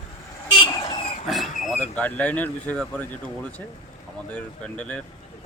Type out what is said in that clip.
আমাদের গাইডলাইনের বিষয় ব্যাপারে যেটা বলেছে, আমাদের প্যান্ডেলের।